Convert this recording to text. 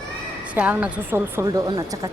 Siya ang nagsusulsol doon at saka.